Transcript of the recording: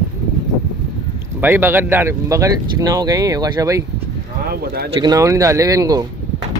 भाई बगैर चिकना हो गए हैं उकाशा भाई। हाँ बताया। चिकना नहीं डाले हुए इनको।